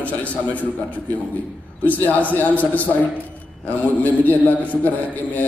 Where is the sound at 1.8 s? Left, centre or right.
Left.